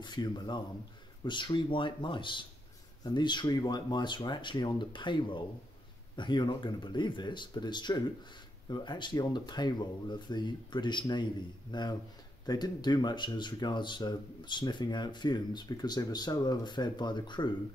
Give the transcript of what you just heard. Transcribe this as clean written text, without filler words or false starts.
Fume alarm was three white mice. And these three white mice were actually on the payroll. You're not going to believe this, but it's true. They were actually on the payroll of the British Navy. Now, they didn't do much as regards sniffing out fumes because they were so overfed by the crew.